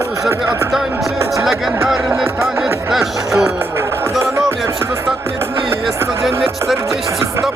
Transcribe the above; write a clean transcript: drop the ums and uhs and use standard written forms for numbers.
Żeby odtańczyć legendarny taniec deszczu. W Odolanowie przez ostatnie dni jest codziennie 40 stopni.